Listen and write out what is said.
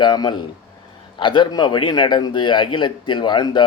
அதர்ம வழி நடந்து அகிலத்தில் வாழ்ந்தார்.